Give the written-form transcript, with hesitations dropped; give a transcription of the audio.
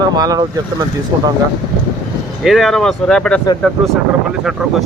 మాలాంటి చెప్తే మేము తీసుకుంటాంగా. ఏదైనా మా సూర్యాపేట centre to centre మళ్ళీ సెంటర్కి.